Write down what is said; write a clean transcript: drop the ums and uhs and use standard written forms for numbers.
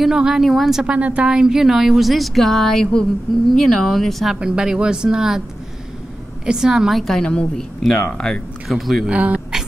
You know, honey, once upon a time, you know, it was this guy who, you know, this happened, but it was not, it's not my kind of movie. No, I completely.